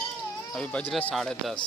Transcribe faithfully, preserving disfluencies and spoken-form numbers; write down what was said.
अभी बज रहे साढ़े दस।